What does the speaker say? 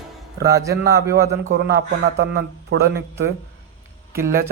राजेंना अभिवादन करून आपण आता पुढं निघतोय किल्ल्याच्या.